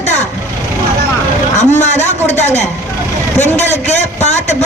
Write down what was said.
அம்மா தான் கொடுத்தாங்க. பெண்களுக்கு பார்த்து.